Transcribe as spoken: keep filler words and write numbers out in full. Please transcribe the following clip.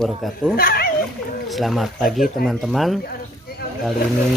Wabarakatuh. Selamat pagi teman-teman. Kali ini